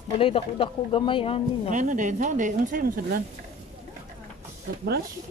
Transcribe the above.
Walay dako-dako gamay ani na. Ano din sa di unsay mo sudlan? Toothbrush?